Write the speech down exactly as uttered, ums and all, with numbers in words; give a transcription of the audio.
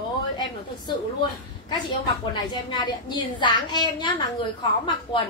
Ôi em nói thực sự luôn. Các chị yêu mặc quần này cho em nha đi. Nhìn dáng em nhá là người khó mặc quần.